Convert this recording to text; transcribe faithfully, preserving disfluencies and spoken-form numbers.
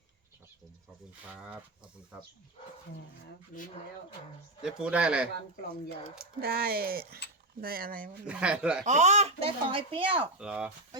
ครับผมขอบคุณครับขอบคุณครับ ลุ้นแล้ว เจ๊ฟูได้เลย วางกล่องใหญ่ ได้ได้อะไรวะ ได้อะไร อ๋อ ได้ของไอ้เปรี้ยว เหรอ ไป